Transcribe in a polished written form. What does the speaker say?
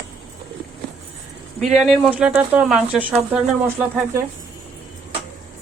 বিরিয়ানির মশলাটা তো মাংসের সব ধরনের মশলা থাকে।